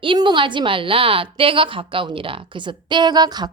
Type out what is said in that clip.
인봉하지 말라. 때가 가까우니라. 그래서 때가